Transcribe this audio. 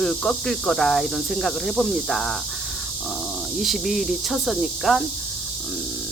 꺾일 거라 이런 생각을 해봅니다. 22일이 쳤으니까.